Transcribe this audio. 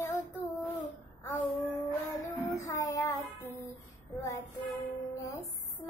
أول حياتي.